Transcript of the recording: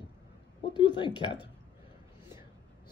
What do you think, cat?